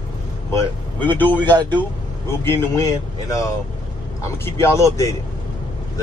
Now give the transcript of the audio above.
But we gonna do what we gotta do. We'll get in the win, and I'm gonna keep y'all updated.